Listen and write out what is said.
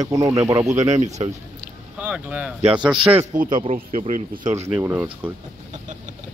Neku novu, ne mora bude Nemica. Pa gle. Ja sam šest puta propustio priliku se oženim u Nemačkoj.